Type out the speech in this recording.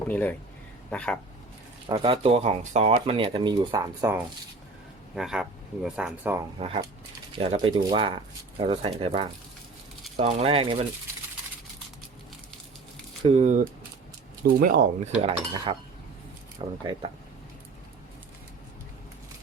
นี้เลย นะครับ แล้วก็ตัวของซอสมันเนี่ยจะมีอยู่3ซอง นะครับอยู่3ซองนะครับ เดี๋ยวเราไปดูว่าเราจะใส่อะไรบ้าง ซองแรกเนี่ยมัน คือ ดูไม่ออกมันคืออะไรนะครับ เอากรรไกรตัด